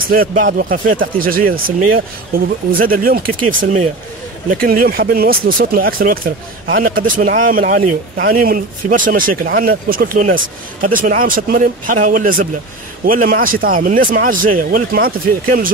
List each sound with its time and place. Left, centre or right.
0.1 s speech: right
4.5 s speech: right